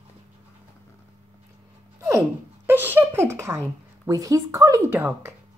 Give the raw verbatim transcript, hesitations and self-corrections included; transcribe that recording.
Then the shepherd came with his collie dog.